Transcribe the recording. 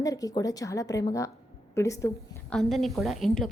అందరికీ కూడా చాలా ప్రేమగా పిలుస్తూ అందరినీ కూడా ఇంట్లో.